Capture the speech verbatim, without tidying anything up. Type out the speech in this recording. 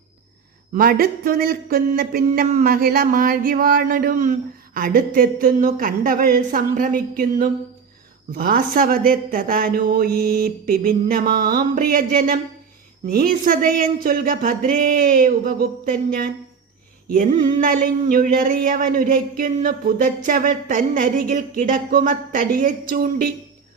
മടുത്തു നിൽക്കുന്ന പിന്നം മഹിള മാഴ്കി വാണരും അടുത്തെത്തുന്നു കണ്ടവൾ സംഭ്രമിക്കുന്നു. വാസവദത്ത താനോ ഈ പിഭിന്നമാം പ്രിയജനം, നീ സദയം ചൊൽക ഭദ്രേ ഉപഗുപ്തൻ ഞാൻ. എന്നലിഞ്ഞുഴറിയവനുരയ്ക്കുന്നു പുതച്ചവൾ തന്നരികിൽ കിടക്കുമത്തടിയെ ചൂണ്ടി.